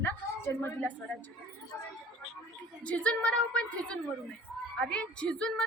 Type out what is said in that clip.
जन्म दिला स्वराज्य. झिजून मरावं पण थिजून मरू नये. अरे, झिजून.